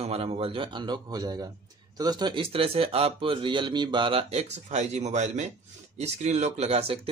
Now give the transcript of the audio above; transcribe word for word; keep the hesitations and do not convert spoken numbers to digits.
हमारा मोबाइल जो है अनलॉक हो जाएगा। तो दोस्तों इस तरह से आप रियलमी बारह x five G mobile में स्क्रीन लॉक लगा सकते।